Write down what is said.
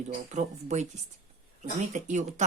Про вбитість. Розумієте? І отак.